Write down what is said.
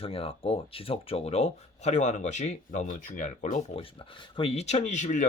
갖고 지속적으로 활용하는 것이 너무 중요할 걸로 보고 있습니다. 그럼 2021년.